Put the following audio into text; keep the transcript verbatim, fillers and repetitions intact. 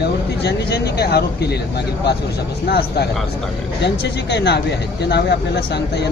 यावरती ज्यांनी ज्यांनी काही आरोप केलेले आहेत मागील पाच वर्षापासून आज तागायत, आज तागायत. त्यांचे जे काही नावे आहेत ते नावे आपल्याला सांगता येणार.